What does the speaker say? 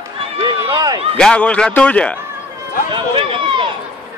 Gago, es la tuya.